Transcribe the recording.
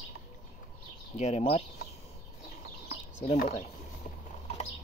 Gheare mari. Să dăm bătaie.